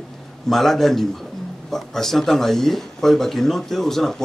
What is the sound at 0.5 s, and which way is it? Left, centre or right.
Speech, centre.